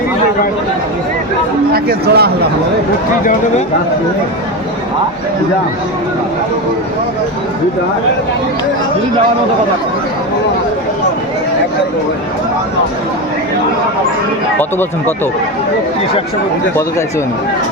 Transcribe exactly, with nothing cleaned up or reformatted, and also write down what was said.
একে জোড়া হলো হলো। কত বলছেন? কত কত চাইছে উনি?